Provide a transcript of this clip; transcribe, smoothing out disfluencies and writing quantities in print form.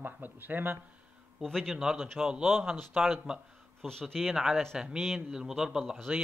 أحمد أسامة. وفيديو النهاردة إن شاء الله هنستعرض فرصتين على سهمين للمضاربة اللحظية.